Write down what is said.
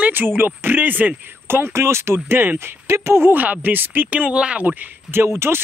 Your presence come close to them, people who have been speaking loud, they will just.